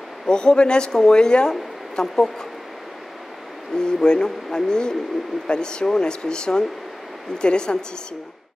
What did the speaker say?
O jóvenes como ella, tampoco. Y bueno, a mí me pareció una exposición interesantísima.